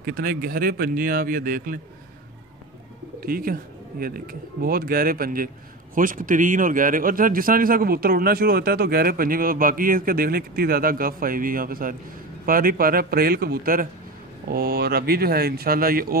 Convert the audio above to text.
कितने गहरे पंजे हैं, आप ये देख लें, ठीक है। ये देखें बहुत गहरे पंजे, खुश्क तरीन और गहरे। और जिस तरह जिस तरह कबूतर उड़ना शुरू होता है तो गहरे पंजे। और बाकी ये इसके देख लें कितनी ज़्यादा गफ आई हुई है यहाँ पे सारी, पर ही पर है, परेल कबूतर है। और अभी जो है इंशाल्लाह ये।